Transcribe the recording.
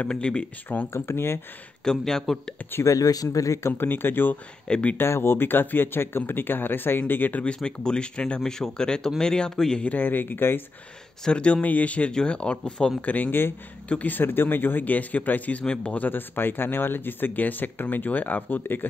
Fundamentally भी strong company है। Company आपको अच्छी वैल्यूएशन मिल रही है। कंपनी का जो एबिटा है वो भी काफ़ी अच्छा है। कंपनी का RSI indicator भी इसमें एक बुलिश ट्रेंड हमें शो कर रहा है। तो मेरी आपको यही राय रहेगी गाइस, सर्दियों में ये शेयर जो है आउट परफॉर्म करेंगे, क्योंकि सर्दियों में जो है गैस के प्राइसेस में बहुत ज़्यादा स्पाइक आने वाला है, जिससे गैस सेक्टर में जो है आपको एक